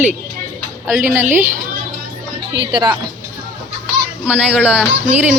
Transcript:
ಹಳ್ಳಿನಲ್ಲಿ ಈ ಥರ ಮನೆಗಳ ನೀರಿನ.